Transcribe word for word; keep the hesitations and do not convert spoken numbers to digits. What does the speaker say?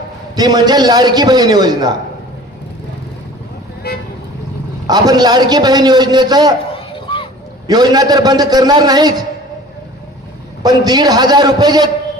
ती म्हणजे लाडकी बहीण योजना. आपण लाडकी बहीण योजनेचं योजना तर बंद करणार नाहीच, पण दीड हजार रुपये जे.